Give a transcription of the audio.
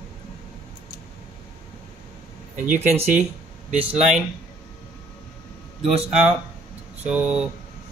And you can see this line goes out. So